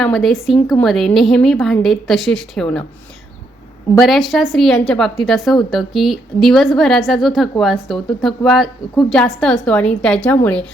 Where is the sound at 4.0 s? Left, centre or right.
Centre.